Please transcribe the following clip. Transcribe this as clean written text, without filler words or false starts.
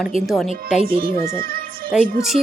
কিন্তু অনেকটাই দেরি হয়ে যায়। তাই গুছিয়ে।